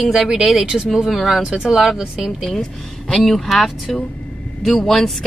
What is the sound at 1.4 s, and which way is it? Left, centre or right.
Speech, centre.